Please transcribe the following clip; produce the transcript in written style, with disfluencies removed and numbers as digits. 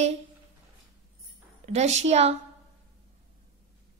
Russia.